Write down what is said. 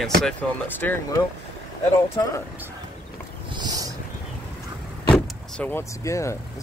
Safely on that steering wheel at all times. So once again,